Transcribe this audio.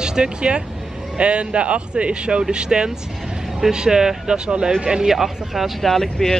Stukje. En daarachter is zo de stand. Dus dat is wel leuk. En hierachter gaan ze dadelijk weer.